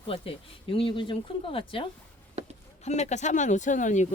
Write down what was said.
것 같아요. 66은 좀 큰 것 같죠? 판매가 45,000원이고.